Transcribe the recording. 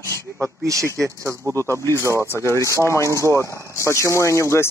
Подписчики сейчас будут облизываться, говорить: oh mein Gott, почему я не в гостях?